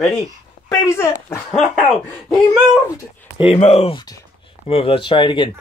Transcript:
Ready? Babysit! He moved! He moved! He moved. Let's try it again.